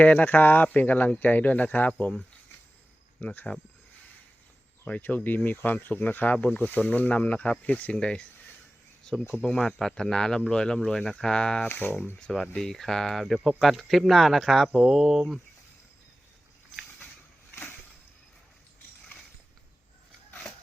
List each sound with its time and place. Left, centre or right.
0.0 s speech: left
4.9 s speech: left
9.4 s speech: centre
11.7 s speech: left
12.5 s speech: centre